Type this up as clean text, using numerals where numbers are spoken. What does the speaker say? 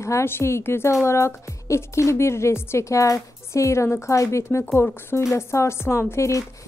Her şeyi göze alarak etkili bir rest çeker. Seyran'ı kaybetme korkusuyla sarsılan Ferit,